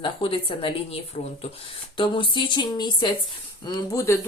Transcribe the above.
Знаходиться на лінії фронту. Тому січень місяць буде.